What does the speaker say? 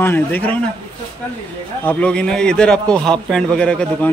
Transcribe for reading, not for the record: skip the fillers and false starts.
है, देख रहे हो ना आप लोग। इन्हें इधर आपको हाफ पैंट वगैरह का दुकान।